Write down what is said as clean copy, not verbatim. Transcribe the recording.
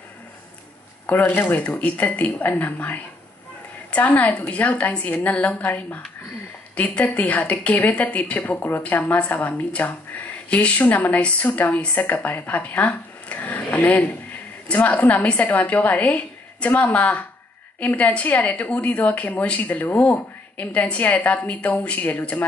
ကိုယ်တော်လက်ဝယ်သို့ ဤသက်သေကို အပ်နှံပါတယ်။ ကြားနာသူအယောက်တိုင်းစီရဲ့နှလုံးသားထဲမှာ ဒီသက်သေဟာ တကယ်ပဲသက်သေဖြစ်ဖို့ ကိုယ်တော်ဘုရားမစပါမည်အကြောင်း ယေရှုနာမ၌ ဆုတောင်း၍ဆက်ကပ်ပါတယ် အဖဘုရား။ အာမင်။ ကျမအခုနမိတ်ဆက်တော့ပြောပါတယ်။ ကျမမှာ အင်မတန်ချစ်ရတဲ့ တစ်ဦးတည်းသောခင်ပွန်းရှိသလို အင်မတန်ချစ်ရတဲ့သားသမီးသုံးဦးရှိတယ်လို့ကျမ